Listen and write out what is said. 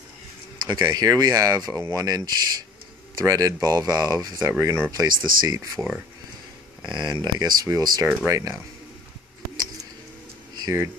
Okay, here we have a 1-inch threaded ball valve that we're going to replace the seat for. And I guess we will start right now. Here